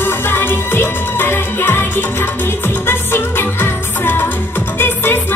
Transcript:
Body 따라가기 바쁘지 마 신경 안 써. This is my.